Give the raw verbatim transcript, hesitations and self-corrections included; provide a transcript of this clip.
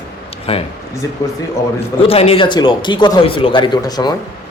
হ্যাঁ। রিসিভ করছি ওভারব্রিজ। কোথায় নিয়ে যাচ্ছিল, কি কথা হয়েছিল গাড়িতে ওঠার সময়?